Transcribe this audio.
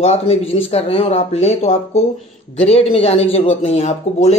शुरुआत में बिजनेस कर रहे हैं और आप लें तो आपको ग्रेड में जाने की जरूरत नहीं है। आपको बोले।